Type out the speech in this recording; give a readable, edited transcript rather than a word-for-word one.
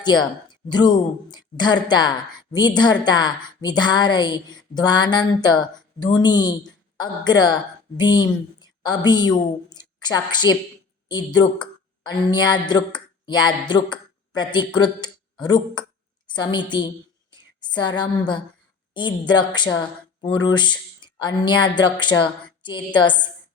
ધ્રુવ, ધર્તા, વિધર્તા, વિધારય, ધ્વાનંત, ધુની, અગ્ર, ભીમ, અભિયુ, ક્ષાક્ષેપ, ઈદૃક, અન્યાદૃક, યાદૃક, પ્રતિકૃત, રુક, સમિતિ, સરંભ, ઈદ્રક્ષ, પુરુષ, અન્યાદ્રક્ષ, ચેતસ.